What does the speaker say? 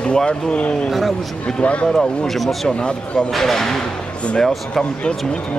Eduardo Araújo, emocionado, porque falou que era amigo do Nelson. Estavam todos muito